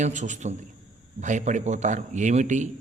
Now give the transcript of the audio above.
చూస్తుంది. భయపడిపోతారు. ఏమిటి?